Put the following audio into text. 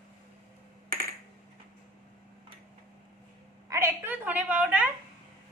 আর একটু ধনে পাউডার।